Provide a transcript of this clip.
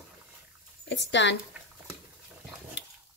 It's done.